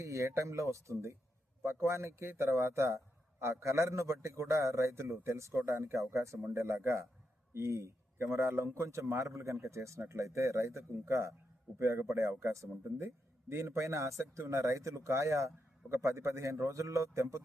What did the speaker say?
ఏ టైంలో వస్తుంది, పక్వానికి తర్వాత ఆ కలర్ను బట్టి కూడా రైతులు తెలుసుకోవడానికి అవకాశం ఉండేలాగా ఈ కెమెరాలో ఇంకొంచెం మార్పులు కనుక చేసినట్లయితే రైతుకు ఇంకా ఉపయోగపడే అవకాశం ఉంటుంది. దీనిపైన ఆసక్తి ఉన్న రైతులు కాయ ఒక 10-15 రోజుల్లో తెంపు.